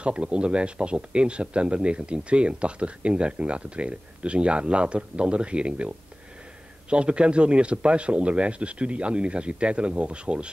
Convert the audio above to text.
Wetenschappelijk onderwijs pas op 1 september 1982 in werking laten treden, dus een jaar later dan de regering wil. Zoals bekend wil minister Pais van Onderwijs de studie aan universiteiten en hogescholen.